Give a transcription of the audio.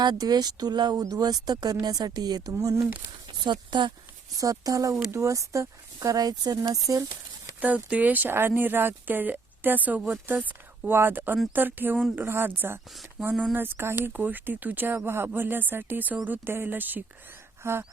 हा द्वेष तुला उद्ध्वस्त करण्यासाठी येतो. म्हणून स्वतःला उद्ध्वस्त करायचं नसेल तर द्वेष आणि राग, त्यासोबतच वाद, अंतर ठेवून राहत जा. म्हणूनच काही गोष्टी तुझ्या भल्यासाठी सोडून द्यायला शिक. हा.